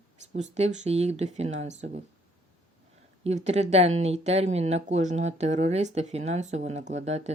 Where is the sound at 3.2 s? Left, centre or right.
Right.